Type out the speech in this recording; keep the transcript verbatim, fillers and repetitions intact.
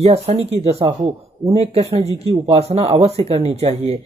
या शनि की दशा हो, उन्हें कृष्ण जी की उपासना अवश्य करनी चाहिए।